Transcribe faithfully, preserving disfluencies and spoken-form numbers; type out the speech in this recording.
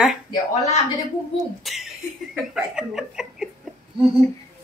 เดี๋ยวออร่ามันจะได้พุ่งๆไปทางนู้น